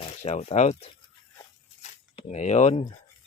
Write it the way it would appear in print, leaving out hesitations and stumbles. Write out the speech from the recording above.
Shout out. Ngayon,